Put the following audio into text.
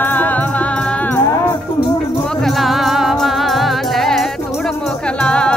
لے دھوڑ مکھ لاوا، لے دھوڑ مکھ لاوا۔